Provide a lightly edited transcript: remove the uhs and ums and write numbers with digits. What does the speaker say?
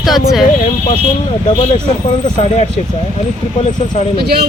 तोच आहे. एम पासून XXL पर्यंत 850चा आहे आणि XXL 950. म्हणजे.